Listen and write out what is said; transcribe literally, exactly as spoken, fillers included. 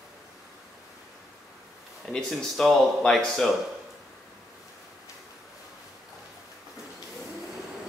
And it's installed like so.